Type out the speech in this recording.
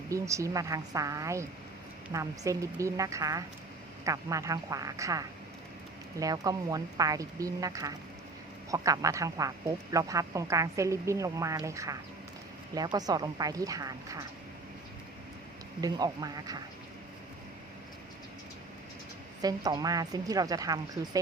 บิ้นชี้มาทางซ้าย นำเส้นริบบิ้นนะคะ กลับมาทางขวาค่ะ แล้วก็ม้วนปลายริบบิ้นนะคะ พอกลับมาทางขวาปุ๊บเราพับตรงกลางเส้นริบบิ้นลงมาเลยค่ะ แล้วก็สอดลงไปที่ฐานค่ะ ดึงออกมาค่ะ เส้นต่อมาเส้นที่เราจะทำคือเส้น